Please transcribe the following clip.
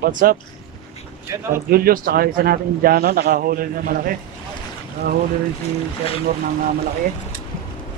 What's up? Sir Julius, tsaka isa natin Indiano, nakahuli rin ng malaki. Nakahuli rin si Sir Amor ng malaki.